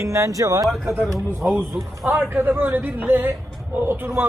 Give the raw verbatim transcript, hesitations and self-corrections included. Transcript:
Dinlence var. Arka tarafımız havuzluk. Arkada böyle bir L oturma.